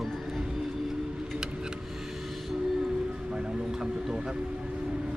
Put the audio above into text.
หอยนางรมคำโตๆครับ